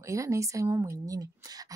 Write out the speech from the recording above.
Era ne Saimo mwennyini.